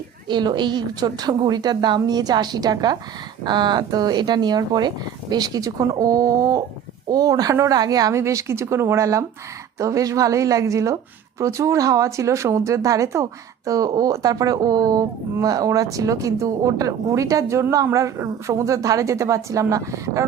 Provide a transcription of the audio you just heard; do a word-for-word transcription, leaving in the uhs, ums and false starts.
এলো। এই ছোট্ট ঘুড়িটার দাম নিয়েছে আশি টাকা। তো এটা নেওয়ার পরে বেশ কিছুক্ষণ ও ও ওড়ানোর আগে আমি বেশ কিছুক্ষণ ওড়ালাম, তো বেশ ভালোই লাগছিল। প্রচুর হাওয়া ছিল সমুদ্রের ধারে, তো তো ও তারপরে ও ওড়াচ্ছিল, কিন্তু ওটার ঘুড়িটার জন্য আমরা সমুদ্রের ধারে যেতে পারছিলাম না, কারণ।